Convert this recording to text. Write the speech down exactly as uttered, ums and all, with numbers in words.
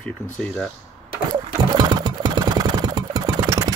If you can see that.